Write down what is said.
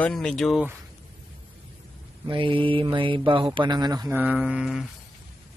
Medyo may baho pa ng ano ng.